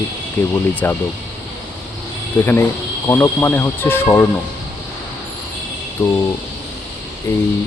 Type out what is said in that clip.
কেবলই যাদব। তো এখানে কনক মানে হচ্ছে স্বর্ণ। তো এই